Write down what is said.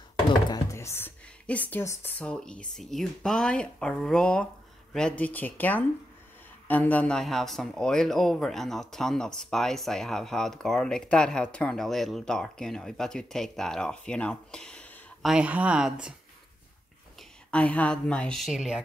Look at this. It's just so easy. You buy a raw, ready chicken, and then I have some oil over and a ton of spice. I have had garlic that have turned a little dark, you know, but you take that off, you know. I had my chili.